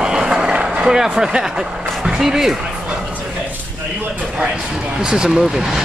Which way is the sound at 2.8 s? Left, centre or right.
Right.